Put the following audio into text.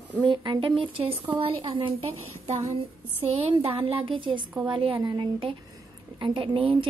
అంటే మీరు చేసుకోవాలి అని అంటే సేమ్ దానిలాగే చేసుకోవాలి అని అంటే నేను.